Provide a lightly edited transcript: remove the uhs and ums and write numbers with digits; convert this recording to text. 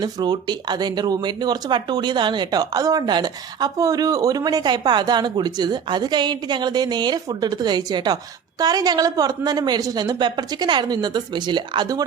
Frooti, അത് എന്റെ റൂംമേറ്റിന് കുറച്ച് വട്ട് കൂടിയതാണ് കേട്ടോ, അതുകൊണ്ടാണ്. അപ്പോൾ ഒരു 1 മണിയൊക്കെ ആയപ്പോൾ അതാണ് കുടിച്ചത്. അത് കഴിഞ്ഞിട്ട് ഞങ്ങളിതേ നേരെ ഫുഡ് എടുത്ത് കഴിച്ചു കേട്ടോ. കറി ഞങ്ങൾ പുറത്തുനിന്ന് തന്നെ മേടിച്ചിട്ടുണ്ടായിരുന്നു. പെപ്പർ ചിക്കൻ ആയിരുന്നു ഇന്നത്തെ സ്പെഷ്യൽ. അതും കൂടെ.